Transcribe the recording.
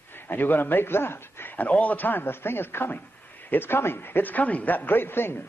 And you're going to make that. And all the time, the thing is coming. It's coming. It's coming. That great thing.